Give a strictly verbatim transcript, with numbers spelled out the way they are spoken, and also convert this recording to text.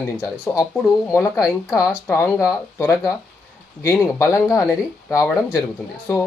అందించాలి. సో అప్పుడు మొలక ఇంకా స్ట్రాంగ్గా, త్వరగా గెయినింగ్, బలంగా అనేది రావడం జరుగుతుంది. సో.